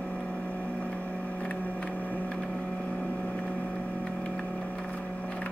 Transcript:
(no speech)